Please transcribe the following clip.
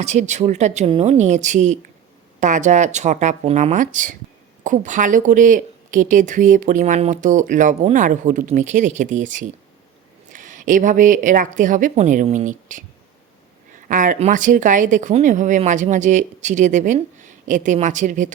মাছের ঝোলটার জন্য নিয়েছি তাজা 6টা পোনা মাছ। খুব ভালো করে কেটে ধুয়ে পরিমাণ মতো লবণ আর হলুদ মেখে রেখে দিয়েছি। এভাবে রাখতে হবে 15 মিনিট। আর মাছের গায়ে দেখুন এভাবে মাঝে মাঝে চিড়ে দেবেন, এতে মাছের ভেতর।